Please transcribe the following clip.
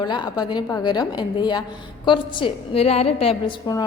അപ്പോൾ അതിന് പകരം എന്ത് ചെയ്യുക, കുറച്ച് ഒരു അര ടേബിൾ സ്പൂണോളം.